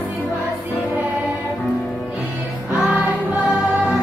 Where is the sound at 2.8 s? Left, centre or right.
Centre.